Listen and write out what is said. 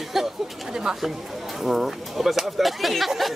Warte mal. Aber pass auf, dass du nicht.